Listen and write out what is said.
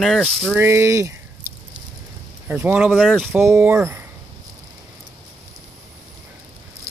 There's three. There's one over there, there's four.